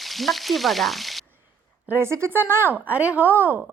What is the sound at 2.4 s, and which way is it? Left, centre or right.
Speech, right.